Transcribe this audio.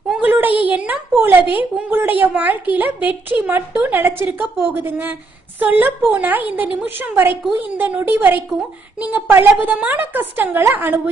உங்களுடைய எண்ணம் போலவே உங்களுடைய வாழ்க்கையில வெற்றி மட்டும் நிலைச்சிருக்க போகுதுங்க. சொல்ல போனா இந்த நிமிஷம் வரைக்கும், இந்த நொடி வரைக்கும் நீங்க பலவிதமான கஷ்டங்களை.